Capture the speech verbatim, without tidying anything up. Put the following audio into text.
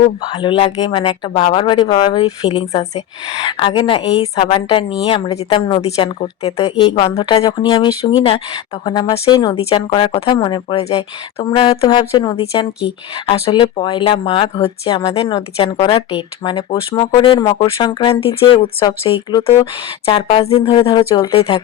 খুব ভালো লাগে, মানে একটা বাবার বাড়ি বাবার বাড়ি ফিলিংস আসে। আগে না এই সাবানটা নিয়ে আমরা যেতাম নদী চান করতে, তো এই গন্ধটা যখনই আমি শুঙি না তখন আমার সেই নদী চান করার কথা মনে পড়ে যায়। তোমরা হয়তো ভাবছো নদী চান কি? আসলে পয়লা মাঘ হচ্ছে আমাদের নদী চান করার ডেট, মানে পৌষ মকরের মকর সংক্রান্তি যে উৎসব সেইগুলো তো চার পাঁচ দিন ধরে ধরো চলতেই থাকে।